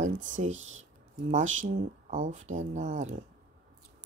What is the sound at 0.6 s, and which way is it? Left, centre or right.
Speech, right.